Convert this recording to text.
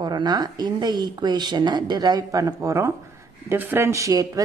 போகிறோன்னா இந்த ஈக்குவேஷனை டிரைவ் பண்ண போகிறோம். டிஃப்ரென்ஷியேட்.